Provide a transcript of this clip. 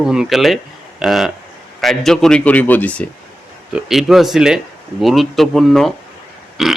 সোনকালে কাৰ্যকৰী কৰিব দিছে। তো এইটো আছিলে গুৰুত্বপূৰ্ণ।